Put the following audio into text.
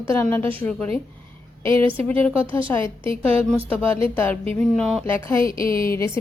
তো রান্নাটা শুরু করি। এই রেসিপিটির কথা সাহিত্যিক সৈয়দ মুজতবা আলী তার বিভিন্ন লেখায় এই রেসিপি।